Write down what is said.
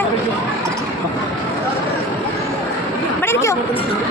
ഇവിടെ ഇരിക്കോ.